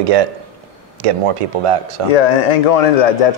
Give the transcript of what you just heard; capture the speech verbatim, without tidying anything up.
Get get more people back. So yeah, and, and going into that depth.